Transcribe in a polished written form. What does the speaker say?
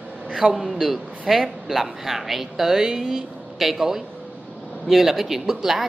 Không được phép làm hại tới cây cối, như là cái chuyện bứt lá.